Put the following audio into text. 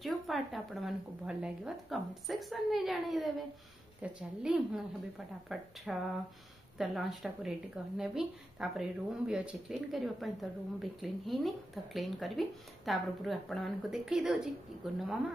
ଯେଉଁ ପାର୍ଟଟା ଆପଣମାନଙ୍କୁ ଭଲ ଲାଗିବ, ତ କମେଣ୍ଟ ସେକ୍ସନରେ ଜଣେଇଦେବେ। ତ ଚାଲି ମୁଁ ହେବି ଫଟାଫଟ ତ ଲଞ୍ଚଟାକୁ ରେଡ଼ି କରିନେବି। ତାପରେ ରୁମ୍ ବି ଅଛି କ୍ଲିନ୍ କରିବା ପାଇଁ, ତ ରୁମ୍ ବି କ୍ଲିନ୍ ହେଇନି, ତ କ୍ଲିନ୍ କରିବି। ତା ପୂର୍ବରୁ ଆପଣମାନଙ୍କୁ ଦେଖେଇ ଦେଉଛି କି ଗୁନୁ ମାମା।